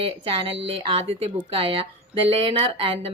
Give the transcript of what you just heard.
ചാനലിലെ ആദ്യത്തെ ബുക്കായ the learner and the